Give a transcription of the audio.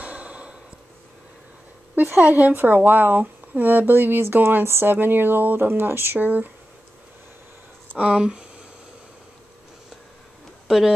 We've had him for a while. I believe he's going on 7 years old. I'm not sure. But